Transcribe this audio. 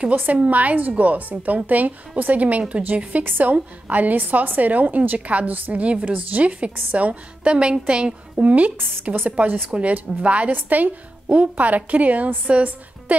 Que você mais gosta. Então tem o segmento de ficção, ali só serão indicados livros de ficção. Também tem o mix, que você pode escolher vários, tem o para crianças,